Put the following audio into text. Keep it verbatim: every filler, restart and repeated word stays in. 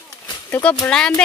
Tụi có bù làm.